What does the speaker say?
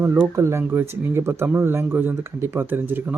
Local language, நீங்கள் இப்போ Tamil language வந்து கண்டிப்பாக தெரிஞ்சிருக்கணும்.